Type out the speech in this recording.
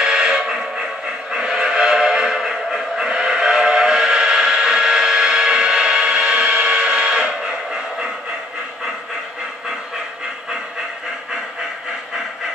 (no speech)